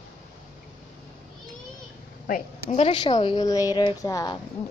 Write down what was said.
Wait, I'm gonna show you later the.